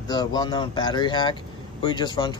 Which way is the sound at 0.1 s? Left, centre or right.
Centre.